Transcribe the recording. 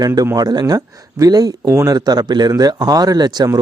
மாடலுங்க. விலை ஓனர் தரப்பிலிருந்து 6 லட்சம்.